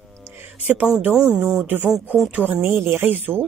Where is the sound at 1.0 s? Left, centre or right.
Right.